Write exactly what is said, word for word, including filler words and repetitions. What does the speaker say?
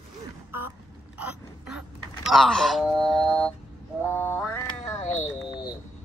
Ah.